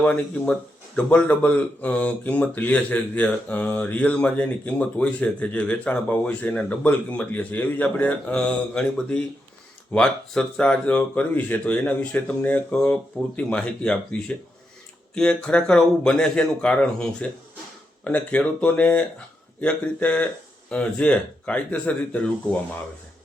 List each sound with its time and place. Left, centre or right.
0.0 s speech: centre